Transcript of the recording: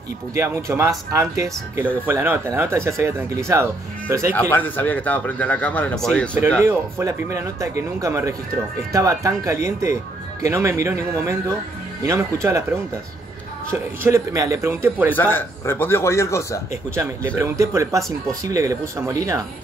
Y puteaba mucho más antes que lo que fue la nota. La nota ya se había tranquilizado. Pero ¿sabés que Aparte sabía que estaba frente a la cámara y no podía Sí, pero insultar. Leo fue la primera nota que nunca me registró. Estaba tan caliente que no me miró en ningún momento y no me escuchaba las preguntas. Yo le pregunté por el pase. Respondió cualquier cosa. Escuchame, le pregunté por el pase imposible que le puso a Molina.